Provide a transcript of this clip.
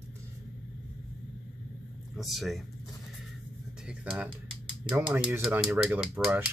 Let's see. I take that. You don't want to use it on your regular brush.